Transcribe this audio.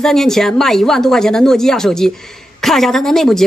3年前卖1万多块钱的诺基亚手机，看一下它的内部结。